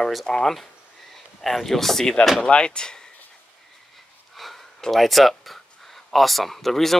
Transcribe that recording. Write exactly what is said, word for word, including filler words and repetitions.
Is on, and you'll see that the light lights up. Awesome. The reason